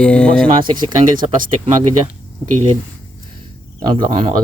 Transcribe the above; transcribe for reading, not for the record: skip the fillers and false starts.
Boss, masiksikan gid sa plastic mag dya. Ang kilid. Ano bala kung ano.